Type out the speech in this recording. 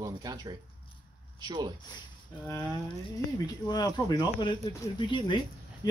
In the country, surely. Yeah, well, probably not, but it'd be getting there.